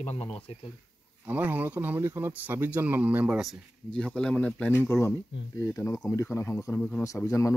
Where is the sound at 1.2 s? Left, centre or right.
Right.